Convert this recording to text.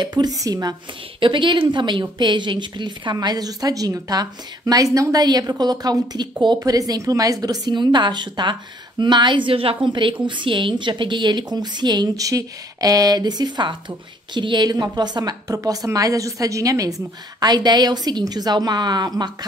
Por cima. Eu peguei ele no tamanho P, gente, pra ele ficar mais ajustadinho, tá? Mas não daria pra colocar um tricô, por exemplo, mais grossinho embaixo, tá? Mas eu já comprei consciente, já peguei ele consciente desse fato. Queria ele uma proposta mais ajustadinha mesmo. A ideia é o seguinte, usar uma